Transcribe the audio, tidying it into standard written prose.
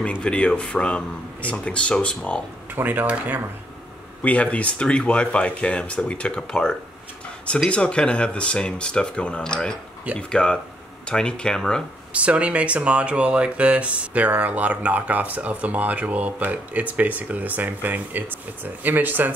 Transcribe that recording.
Video from something so small. $20 camera. We have these three Wi-Fi cams that we took apart. So these all kind of have the same stuff going on, right? Yeah. You've got tiny camera. Sony makes a module like this. There are a lot of knockoffs of the module, but it's basically the same thing. It's an image sensor.